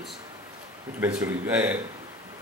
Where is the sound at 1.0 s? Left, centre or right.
Centre.